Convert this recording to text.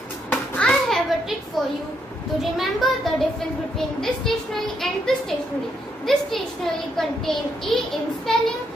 I have a trick for you to remember the difference between this stationery and this stationery. This stationery contains E in spelling.